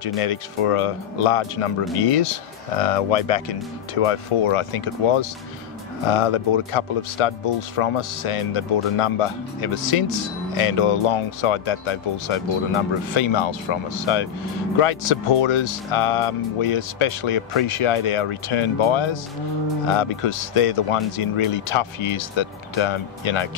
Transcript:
Genetics for a large number of years, way back in 2004 I think it was. They bought a couple of stud bulls from us and they bought a number ever since, and alongside that they've also bought a number of females from us. So great supporters. We especially appreciate our return buyers because they're the ones in really tough years that